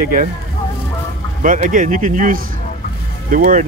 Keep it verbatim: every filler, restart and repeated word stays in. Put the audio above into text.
Again. But again, you can use the word.